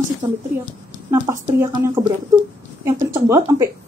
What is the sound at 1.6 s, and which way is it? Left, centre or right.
Speech, centre.